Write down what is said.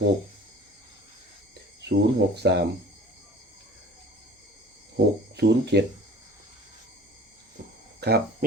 6063 607 ครับ